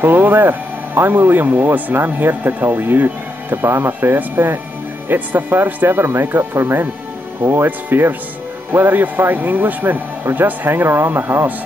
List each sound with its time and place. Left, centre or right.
0.0 s speech: right